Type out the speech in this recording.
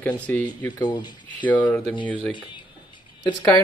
You can see, you could hear the music. It's kind